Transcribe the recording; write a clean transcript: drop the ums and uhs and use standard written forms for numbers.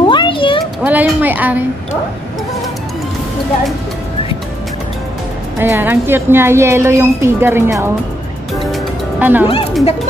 Who are you? Wala yung may-ari. Ayan, ang cute niya. Yellow yung figure niya, oh. Ano? Hindi ako.